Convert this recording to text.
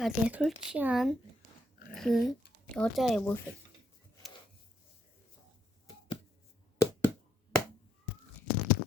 낮에 술 취한 그 여자의 모습.